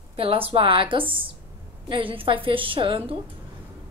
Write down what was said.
Pelas vagas. E aí a gente vai fechando.